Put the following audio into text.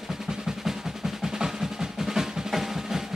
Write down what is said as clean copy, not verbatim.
(no speech)